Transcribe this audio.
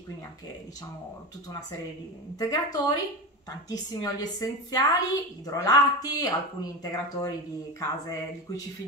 Quindi anche, diciamo, tutta una serie di integratori, tantissimi oli essenziali, idrolati, alcuni integratori di case di cui ci fidiamo.